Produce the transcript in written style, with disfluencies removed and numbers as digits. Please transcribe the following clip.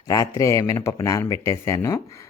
రాత్రే మినపప్పు నానబెట్టేశాను.